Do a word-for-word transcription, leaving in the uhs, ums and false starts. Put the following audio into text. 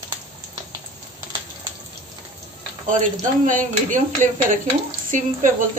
और एकदम मैं मीडियम फ्लेम पे रखी हूँ, सिम पे बोलते।